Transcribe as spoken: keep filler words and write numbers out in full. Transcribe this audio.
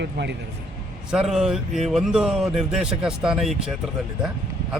ಮಾಡಿದ್ದಾರೆ sir? Sir, ಈ ಒಂದು ನಿರ್ದೇಶಕ ಸ್ಥಾನ ಈ ಕ್ಷೇತ್ರದಲ್ಲಿದೆ.